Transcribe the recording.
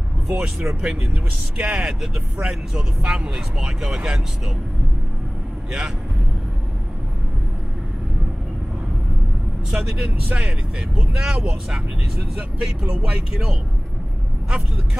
Voice their opinion. They were scared that the friends or the families might go against them. Yeah? So they didn't say anything. But now what's happening is that people are waking up. After the